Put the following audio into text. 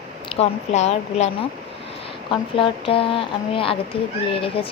Cornflour গুলানো। কর্নফ্লাওয়ারটা আমি আগে থেকে গুলিয়ে রেখেছি।